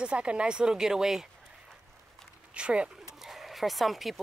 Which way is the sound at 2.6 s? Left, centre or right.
Right.